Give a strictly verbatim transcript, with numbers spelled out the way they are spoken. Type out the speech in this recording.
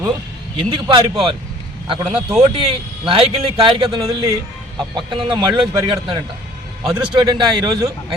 ఎందుకు పారిపోవాలి? అక్కడ ఉన్న తోటి నాయకుల్ని, కార్యకర్తలను వదిలి ఆ పక్కన ఉన్న మళ్ళీలోంచి పరిగెడుతున్నాడంట. అదృష్టం ఏంటంటే ఈరోజు.